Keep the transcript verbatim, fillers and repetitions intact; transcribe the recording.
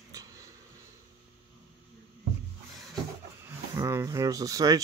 Um, here's the side.